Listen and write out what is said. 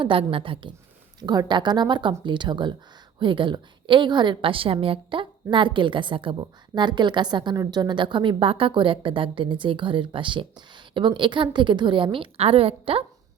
দাগ না থাকে। ঘরটা আঁকানো আমার কমপ্লিট হয়ে গেল। এই ঘরের পাশে আমি একটা নারকেল গাছ আঁকাবো। নারকেল গাছ আঁকানোর জন্য দেখো আমি বাঁকা করে একটা দাগ টেনেছি এই ঘরের পাশে, এবং এখান থেকে ধরে আমি আরও একটা